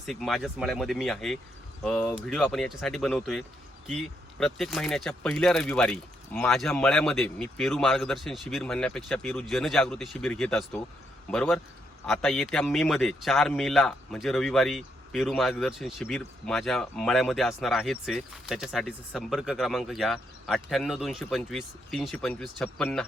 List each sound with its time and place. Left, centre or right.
0.0 s a man's voice: centre